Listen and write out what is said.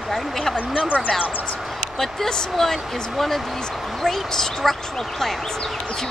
Garden, we have a number of aloes, but this one is one of these great structural plants. If you